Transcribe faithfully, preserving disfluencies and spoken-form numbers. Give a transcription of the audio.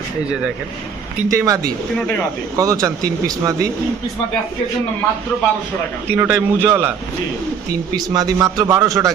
এই যে দেখেন, তিনটেই মাদি। তিনটাই মাদি। কত চান তিন পিস মাদি? তিন পিস মাদি আজকের জন্য মাত্র বারোশো টাকা। তিনোটাই মুজওয়ালা? জি। তিন পিস মাদি মাত্র বারোশো টাকা।